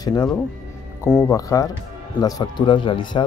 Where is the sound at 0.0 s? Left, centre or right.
Centre.